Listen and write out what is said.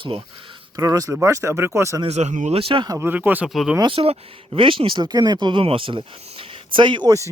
Проросли, бачите, абрикоса не загнулася, абрикоса плодоносила, вишні і сливки не плодоносили. Це і осінь.